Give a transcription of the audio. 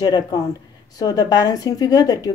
Account. So the balancing figure that you